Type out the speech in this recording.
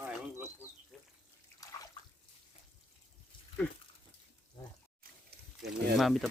ขึ้นมามีแต่